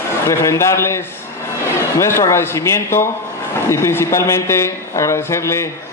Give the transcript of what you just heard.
Refrendarles nuestro agradecimiento y principalmente agradecerle.